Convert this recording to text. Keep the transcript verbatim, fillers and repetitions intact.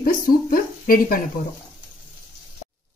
இப்போ soup ready பண்ண போகிறோம்.